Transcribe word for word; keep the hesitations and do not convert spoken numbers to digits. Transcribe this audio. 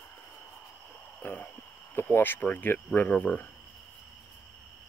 Uh, the wasp get rid of her.